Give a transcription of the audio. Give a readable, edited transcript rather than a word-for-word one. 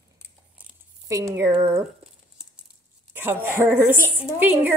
Finger covers. No, finger.